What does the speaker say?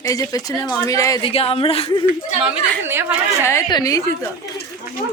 এই যে পেছনে মামিরা, এদিকে আমরা। মামিদেরকে নিয়ে ভালো। হ্যাঁ, তো নিয়েছি তো।